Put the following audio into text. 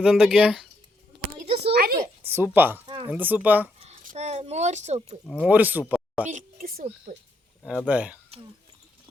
ഇതെന്തൊക്കെയാ? ഇത് സൂപ്പ്. സൂപ്പാ? എന്ത് സൂപ്പാ? More soup. മോര് സൂപ്പാ. Milk soup. അതെ.